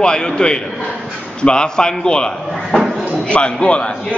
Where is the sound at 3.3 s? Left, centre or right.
Left.